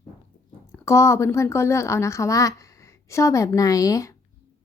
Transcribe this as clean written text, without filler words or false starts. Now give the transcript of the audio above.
ก็เพื่อนๆก็เลือกเอานะคะว่า ชอบแบบไหน